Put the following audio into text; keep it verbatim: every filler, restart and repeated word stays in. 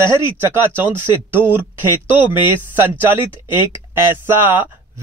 शहरी चकाचौंध से दूर खेतों में संचालित एक ऐसा।